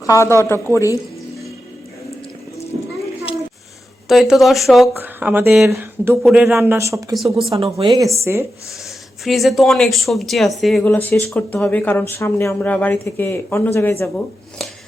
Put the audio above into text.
খাওয়া দাওয়াটা করি। তো এই তো দর্শক, আমাদের দুপুরের রান্না সব কিছু গুছানো হয়ে গেছে। ফ্রিজে তো অনেক সবজি আছে, এগুলো শেষ করতে হবে, কারণ সামনে আমরা বাড়ি থেকে অন্য জায়গায় যাব।